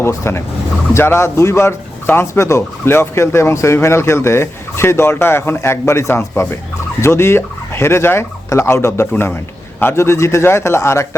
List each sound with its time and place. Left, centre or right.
0.2 s speech: left